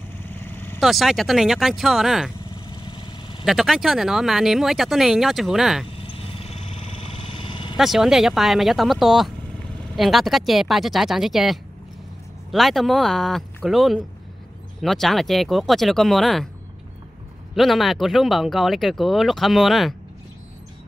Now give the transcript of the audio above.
Tôi sai cho tôi này nhớ can cho nè. Để tôi can cho này nó mà nếu mua cho tôi này nhớ cho hủ nè. Ta sẽ ổn định cho bài mà nhớ tao mất to. Em ra tôi cắt chè bài cho trái chẳng cho chè. Lại tao mua à, của luôn nó chẳng là chè của có chơi được con mò nè. Lúc nào mà của luôn bảo gò lấy cái của lúc hầm mò nè.